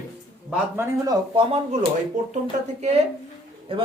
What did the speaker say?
বাদ মানে হলো কমন গুলো, এই প্রথমটা থেকে।